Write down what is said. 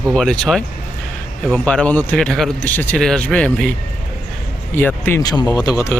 পূবালী 6 এবং পায়রা বন্দর থেকে ঢাকার উদ্দেশ্যে ছেড়ে আসবে এমভি ইয়া 3 সম্ভবত। গতকাল।